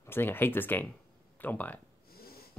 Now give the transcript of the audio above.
I'm saying I hate this game. Don't buy it.